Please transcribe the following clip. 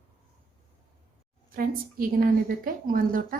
Friends, ಈಗ ನಾನು ಇದಕ್ಕೆ ಒಂದು ಲೋಟ.